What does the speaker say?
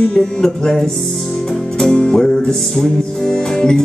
In the place where the sweet.